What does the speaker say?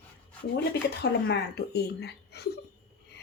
โอ้ยแล้วพี่ก็ทรมานตัวเองนะ